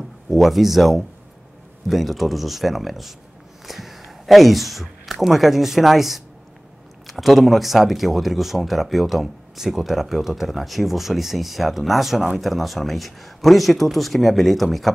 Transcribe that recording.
Ou a visão, vendo todos os fenômenos. É isso. Como recadinhos finais, todo mundo aqui sabe que eu, Rodrigo, sou um terapeuta, um psicoterapeuta alternativo, sou licenciado nacional e internacionalmente por institutos que me habilitam, me